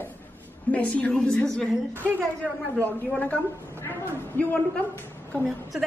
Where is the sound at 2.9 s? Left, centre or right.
Left.